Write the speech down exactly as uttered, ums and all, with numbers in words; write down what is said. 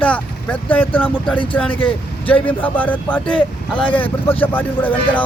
పెద్ద ఎత్తున ముట్టడించడానికి జై భీమ్ భారత్ పార్టీ అలాగే ప్రతిపక్ష పార్టీలు కూడా వెనక.